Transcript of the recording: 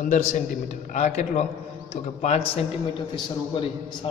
15 centimetre. આ કેટલો? તો કે 5 સેન્ટીમીટરથી શરૂ કરી.